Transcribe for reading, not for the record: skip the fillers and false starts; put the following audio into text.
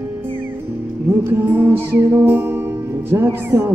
昔の無邪気さ。